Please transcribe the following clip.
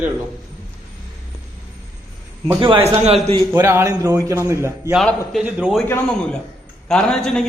ഉള്ളൂ. നമുക്ക് വയസ്സാം കാലത്ത് ഒരാളെയും ദ്രോഹിക്കണം എന്നില്ല, ഇയാളെ പ്രത്യേകിച്ച് ദ്രോഹിക്കണം എന്നൊന്നുമില്ല. കാരണം വെച്ചിട്ടുണ്ടെങ്കിൽ.